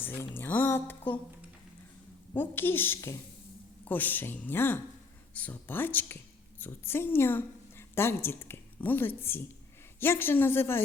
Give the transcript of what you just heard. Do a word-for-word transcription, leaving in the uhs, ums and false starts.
Козенятко, у кішки кошеня, собачки цуценя. Так, дітки, молодці. Як же називають?